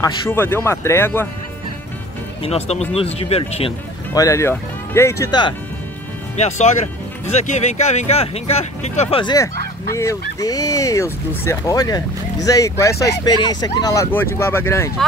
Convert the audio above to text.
A chuva deu uma trégua e nós estamos nos divertindo. Olha ali, ó. E aí, Tita? Minha sogra. Diz aqui, vem cá, vem cá, vem cá. O que que tu vai fazer? Meu Deus do céu. Olha, diz aí, qual é a sua experiência aqui na Lagoa de Iguaba Grande?